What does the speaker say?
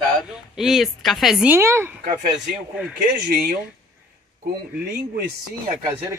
Isso, cafezinho. Cafezinho com queijinho, com linguicinha caseira.